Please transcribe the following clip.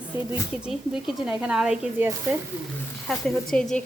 2 KG, 2 KG না, এখানে 2.5 KG আছে। সাথে হচ্ছে এই যে।